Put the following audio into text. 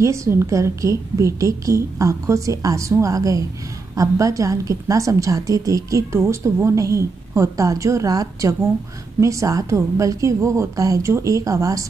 ये सुनकर के बेटे की आंखों से आंसू आ गए। अब्बा जान कितना समझाते थे कि दोस्त वो नहीं होता जो रात जगों में साथ हो, बल्कि वो होता है जो एक आवाज़।